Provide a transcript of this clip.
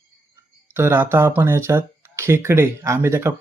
तर आता आपण याच्यात खेकडे, आम्ही त्याका.